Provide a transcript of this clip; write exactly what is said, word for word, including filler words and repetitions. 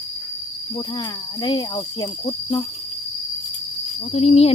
บ่ท่าได้เอาเสียมขุดเนาะ โอ้ตัวนี้มี